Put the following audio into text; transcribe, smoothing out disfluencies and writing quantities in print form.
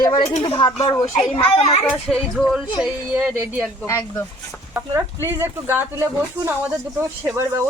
এবারে কিন্তু ভাত বাড়বো, সেই মাখা মাখা, সেই ঝোল, সেই ইয়ে রেডি একদম। একদম। আপনারা প্লিজ একটু গা তুলে বসুন, আমাদের দুটো সেবার ব্যবস্থা।